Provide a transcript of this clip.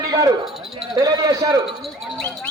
గారు తెలియజేశారు.